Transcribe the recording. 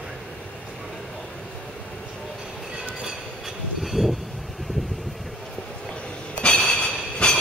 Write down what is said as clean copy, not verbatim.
(no speech)